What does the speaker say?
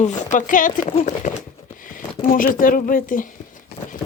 В пакетику можете робити.